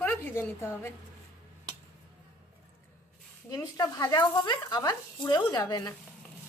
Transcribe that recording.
করে ভেজে নিতে হবে। জিনিসটা ভাজাও হবে, আবার পুড়েও যাবে না।